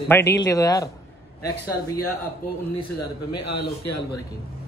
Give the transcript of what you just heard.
भाई डील दे दो यार। XR भैया आपको 19,000 रुपये में all okay all working.